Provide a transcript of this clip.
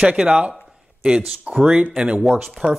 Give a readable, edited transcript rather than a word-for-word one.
Check it out. It's great and it works perfect.